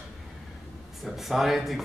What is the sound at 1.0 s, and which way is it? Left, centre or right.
Speech, centre.